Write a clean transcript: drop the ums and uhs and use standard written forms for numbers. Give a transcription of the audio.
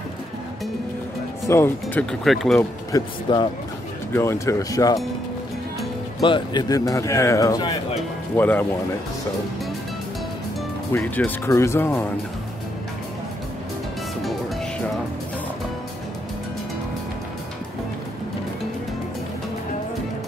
So took a quick little pit stop to go into a shop, but it did not have what I wanted, so we just cruise on. Some more shops.